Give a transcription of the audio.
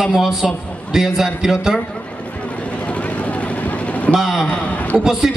महोत्सव 2073 मा उपस्थित।